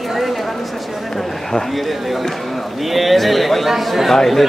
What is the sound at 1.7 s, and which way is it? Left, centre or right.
A man's voice, centre.